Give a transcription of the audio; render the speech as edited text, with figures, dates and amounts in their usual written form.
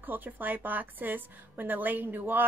Culturefly boxes when the Lady Noir